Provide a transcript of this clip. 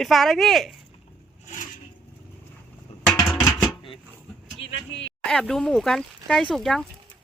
ปิดฝาเลยพี่ กี่นาที แอบดูหมูกัน ใกล้สุกยัง